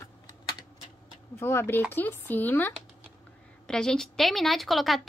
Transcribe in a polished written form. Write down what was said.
Vou abrir aqui em cima, pra gente terminar de colocar